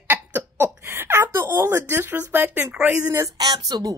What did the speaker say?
After all the disrespect and craziness, absolutely.